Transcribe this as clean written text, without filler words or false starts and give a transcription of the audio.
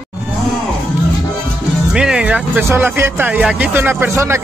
Miren, ya empezó la fiesta y aquí está una persona.